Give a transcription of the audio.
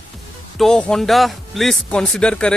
तो Honda please consider करें।